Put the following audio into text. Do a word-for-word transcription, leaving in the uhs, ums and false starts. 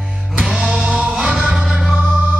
Oh,